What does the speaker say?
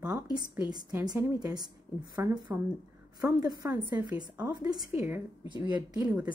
Bulb is placed 10 centimeters in front from the front surface of the sphere. We are dealing with the